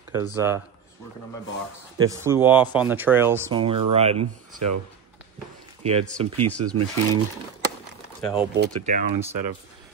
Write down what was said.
Because working on my box. It flew off on the trails when we were riding, so he had some pieces machined to help bolt it down instead of